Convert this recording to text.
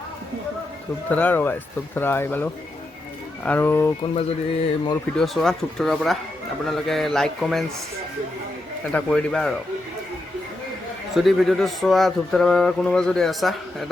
ধূপধাৰা আৰু গাইছ, ধূপধাৰা আহি পালোঁ। আৰু কোনোবা যদি মোৰ ভিডিঅ' চোৱা ধূপধৰাৰ পৰা, আপোনালোকে লাইক কমেণ্টছ এটা কৰি দিবা। আৰু যদি ভিডিঅ'টো চোৱা ধূপধাৰাৰ পৰা কোনোবা যদি আছা এটা।